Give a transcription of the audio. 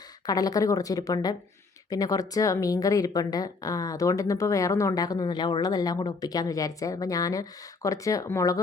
കടലക്കറി കുറച്ചിരിപ്പുണ്ട്, പിന്നെ കുറച്ച് മീൻകറി ഇരിപ്പുണ്ട്. അതുകൊണ്ട് ഇന്നിപ്പോൾ വേറൊന്നും ഉണ്ടാക്കുന്നൊന്നുമില്ല, ഉള്ളതെല്ലാം കൂടെ ഒപ്പിക്കാമെന്ന് വിചാരിച്ചത്. അപ്പോൾ ഞാൻ കുറച്ച് മുളക്.